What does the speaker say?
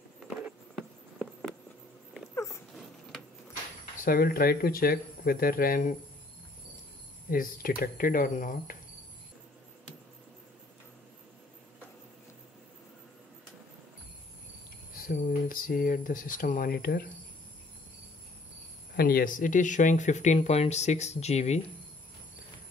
So I will try to check whether RAM is detected or not. So we will see at the system monitor, and yes, it is showing 15.6 GB.